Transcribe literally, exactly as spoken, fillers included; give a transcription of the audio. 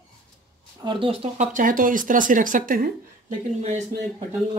और दोस्तों आप चाहे तो इस तरह से रख सकते हैं, लेकिन मैं इसमें एक बटन।